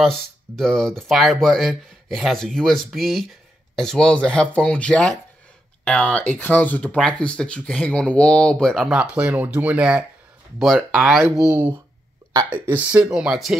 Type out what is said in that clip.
The fire button. It has a USB as well as a headphone jack. It comes with the brackets that you can hang on the wall, but I'm not planning on doing that. But it's sitting on my table.